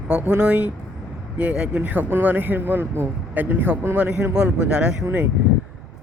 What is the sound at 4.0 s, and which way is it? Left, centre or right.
Speech, centre.